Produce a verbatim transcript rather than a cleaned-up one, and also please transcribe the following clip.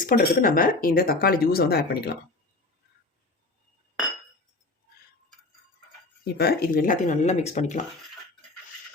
பண்ணுறதுக்கு நம்ம இந்த தக்காளி ஜூஸை வந்து ஆட் பண்ணிக்கலாம். இப்போ இது எல்லாத்தையும் நல்லா மிக்ஸ் பண்ணிக்கலாம்.